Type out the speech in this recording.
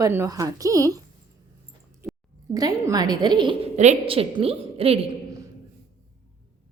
ಹಾಕಿ grind ಮಾಡಿದರೆ red chutney ready.